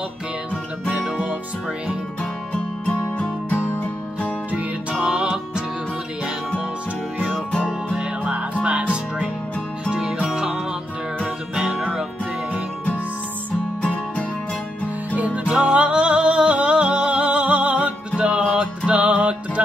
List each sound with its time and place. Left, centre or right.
0.8 s music: right
2.5 s music: left
5.0 s music: right
7.3 s music: centre
8.2 s music: right
15.1 s music: right